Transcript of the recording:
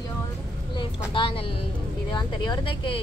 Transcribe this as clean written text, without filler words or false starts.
Yo les contaba en el video anterior de que